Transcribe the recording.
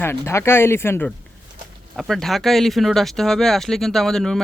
হ্যাঁ, Dhaka elephant road, আপনার Dhaka elephant road আসতে হবে। আসলে কিন্তু আমাদের নূর।